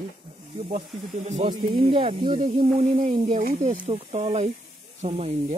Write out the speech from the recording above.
त्यो बस्ती चाहिँ त्यो पनि बस्ती इन्डिया, त्योदेखि मुनि नै इन्डिया, ऊ त्यस्तो तलैसम्म इन्डिया।